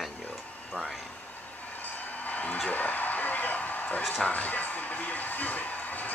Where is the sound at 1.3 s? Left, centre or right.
Left.